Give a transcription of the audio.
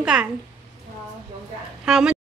敢。好，勇敢。好，我们。